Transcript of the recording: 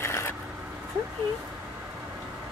It's okay.